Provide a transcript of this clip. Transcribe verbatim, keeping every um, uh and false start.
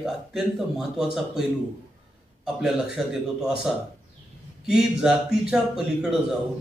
अत्यंत महत्त्वाचा पैलू आपल्या लक्षात येतो तो असा की जातीच्या पलीकडं जाऊन.